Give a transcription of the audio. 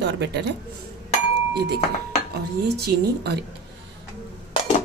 और बेटर है। ये देखिए, और ये चीनी और।